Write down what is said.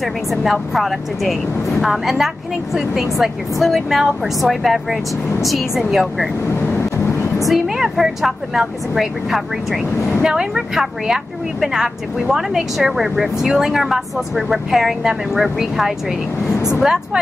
Servings of milk product a day. And that can include things like your fluid milk or soy beverage, cheese, and yogurt. So you may have heard chocolate milk is a great recovery drink. Now in recovery, after we've been active, we want to make sure we're refueling our muscles, we're repairing them, and we're rehydrating. So that's why